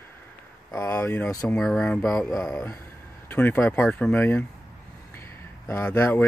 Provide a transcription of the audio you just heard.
You know, somewhere around about 25 parts per million. That way.